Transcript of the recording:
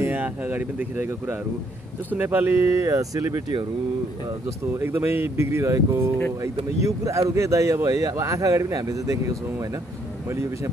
आँखा अगाडि पनि देखिरहेको कुराहरू जस्तो नेपाली सेलिब्रेटीहरू जस्तो एकदमै बिग्रिरहेको एकदमै यो कुराहरू के दाइ अब है, अब आँखा अगाडि पनि हामीले चाहिँ देखेको छौँ होइन। मैले यो विषयमा।